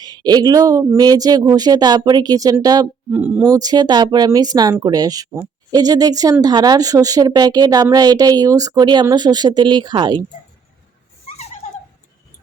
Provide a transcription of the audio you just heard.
এগুলো মেজে ঘষে তারপরে কিচেনটা মুছে তারপরে আমি স্নান করে আসবো। এই যে দেখছেন ধারার সর্ষের প্যাকেট, আমরা এটা ইউজ করি, আমরা সর্ষের তেলই খাই।